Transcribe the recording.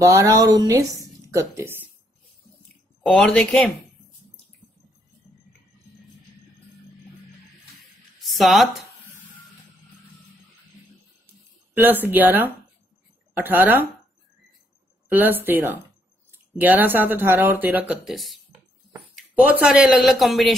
12 और 19 31। और देखें 7 प्लस 11 18 प्लस 13, 11 7 18 और 13 31। बहुत सारे अलग अलग कॉम्बिनेशन।